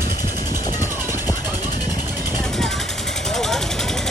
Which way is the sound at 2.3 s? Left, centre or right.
Centre.